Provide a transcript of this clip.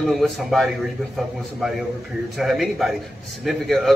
With somebody or you've been fucking with somebody over a period of time, anybody, significant other.